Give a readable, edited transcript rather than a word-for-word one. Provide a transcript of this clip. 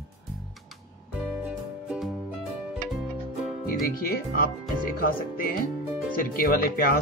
ये देखिए, आप ऐसे खा सकते हैं सिरके वाले प्याज।